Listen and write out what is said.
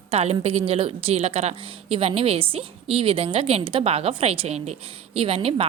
తాలింపు గింజలు, జీలకర్ర ఇవన్నీ వేసి ఈ విధంగా గెంటితో బాగా ఫ్రై చేయండి. ఇవన్నీ బాగా.